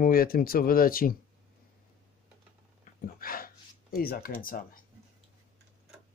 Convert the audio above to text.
Tym, co wyleci. Dobra. I zakręcamy.